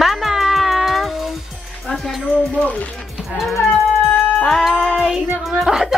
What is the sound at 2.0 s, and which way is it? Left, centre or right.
Speech, centre.